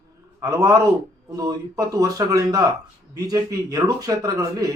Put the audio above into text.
ಹಲವಾರು ಒಂದು 20 ವರ್ಷಗಳಿಂದ ಬಿಜೆಪಿ ಎರಡೂ ಕ್ಷೇತ್ರಗಳಲ್ಲಿ.